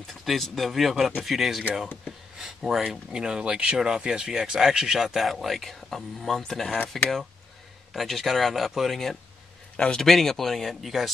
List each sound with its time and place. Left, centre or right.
0.0 s speech: centre
7.9 s speech: centre
10.0 s speech: centre